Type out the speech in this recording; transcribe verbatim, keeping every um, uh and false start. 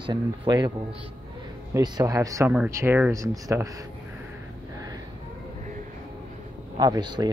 And inflatables. They still have summer chairs and stuff. Obviously,